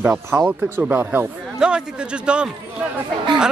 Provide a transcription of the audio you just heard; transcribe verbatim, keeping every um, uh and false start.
About politics or about health? No, I think they're just dumb. I